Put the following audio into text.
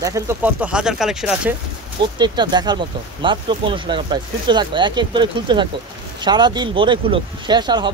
দেখেন তো কত হাজার কালেকশন আছে, প্রত্যেকটা দেখার মতো। মাত্র 1500 টাকা প্রাইস। খুলতে থাকো, এক এক করে খুলতে থাকো, সারাদিন ভরে খুলো, শেষ আর হবে।